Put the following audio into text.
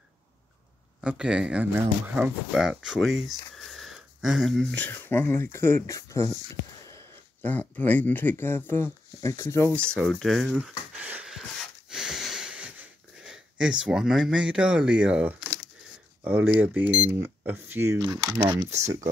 Okay, I now have batteries, and while I could put that plane together, I could also do this one I made earlier. Earlier being a few months ago.